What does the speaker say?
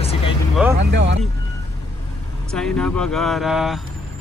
सिकाइदिनु भयो। चाइना बगरा।